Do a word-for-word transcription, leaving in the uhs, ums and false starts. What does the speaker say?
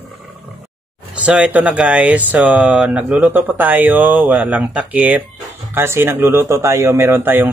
So ito na guys, so nagluluto po tayo, walang takip kasi nagluluto tayo, meron tayong